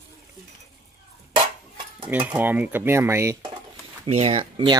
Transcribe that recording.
แม่หอมกับแม่ไหม แม่